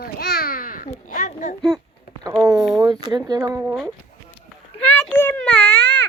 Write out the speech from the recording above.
오, 지름길 성공. 하지 마.